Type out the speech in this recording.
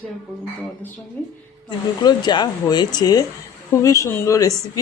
Share করুন তোমাদের সঙ্গে। রেসিপিগুলো যা হয়েছে, খুবই সুন্দর রেসিপি।